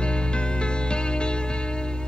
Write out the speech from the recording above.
(no speech)